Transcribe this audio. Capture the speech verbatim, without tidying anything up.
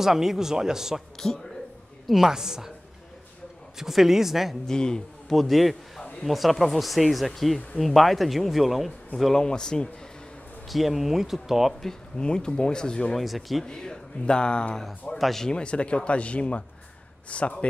Meus amigos, olha só que massa! Fico feliz, né, de poder mostrar para vocês aqui um baita de um violão, um violão assim que é muito top, muito bom esses violões aqui da Tagima. Esse daqui é o Tagima Sapé.